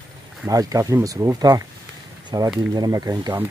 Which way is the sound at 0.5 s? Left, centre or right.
Centre.